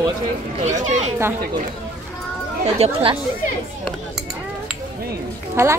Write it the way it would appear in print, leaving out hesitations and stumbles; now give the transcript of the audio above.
តោះទៅយកផ្លាស់ហើយ។